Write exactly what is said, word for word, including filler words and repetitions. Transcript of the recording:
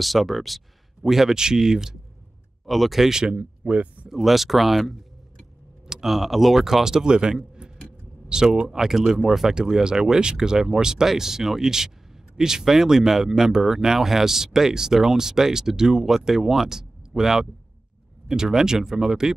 Suburbs. We have achieved a location with less crime, uh, a lower cost of living, so I can live more effectively as I wish because I have more space. You know, each each family me- member now has space, their own space to do what they want without intervention from other people.